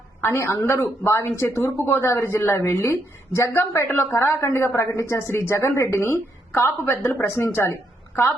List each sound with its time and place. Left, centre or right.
0.2 s a woman's voice: left